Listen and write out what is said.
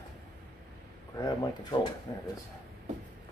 Grab my controller. There it is.